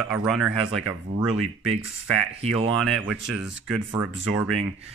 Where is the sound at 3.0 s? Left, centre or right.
Centre.